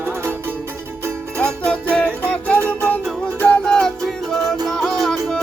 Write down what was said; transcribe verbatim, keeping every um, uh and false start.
গো। এত যে পাষাণ বন্ধু জানা ছিল না গো।